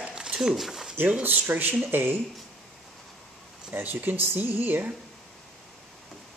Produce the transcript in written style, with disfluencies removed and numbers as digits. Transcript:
To illustration A, as you can see here.